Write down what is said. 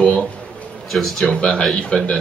99分还有1分的。